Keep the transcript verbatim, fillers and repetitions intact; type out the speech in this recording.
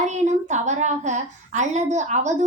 யாரேனும் தவறாக அல்லது அவதூ.